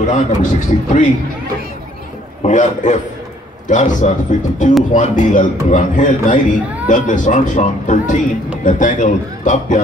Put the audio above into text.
Duran, number 63. Julian F. Garza, 52. Juan D. Rangel, 90. Douglas Armstrong, 13. Nathaniel Tapia,